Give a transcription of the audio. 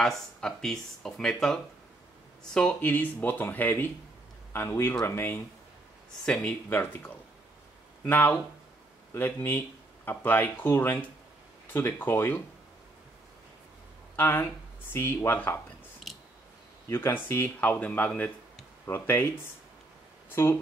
Has a piece of metal, so it is bottom heavy and will remain semi-vertical. Now let me apply current to the coil and see what happens. You can see how the magnet rotates to